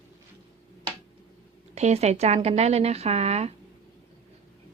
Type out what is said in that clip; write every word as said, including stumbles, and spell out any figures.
เทใส่จานกันได้เลยนะคะ